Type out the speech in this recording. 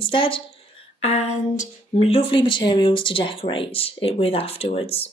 Instead, and lovely materials to decorate it with afterwards.